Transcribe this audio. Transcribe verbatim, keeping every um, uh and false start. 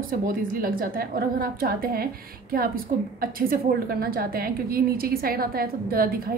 उससे बहुत ईजिली लग जाता है। और अगर आप चाहते हैं कि आप इसको अच्छे से फोल्ड करना चाहते हैं, क्योंकि ये नीचे की साइड आता है तो ज़्यादा दिखाई।